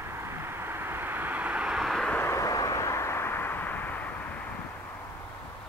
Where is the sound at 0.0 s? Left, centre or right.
Right; by 1.7 s centre.